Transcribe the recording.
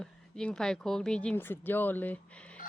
ยิ่งไฟโค้งนี่ยิ่งสุดยอดเลย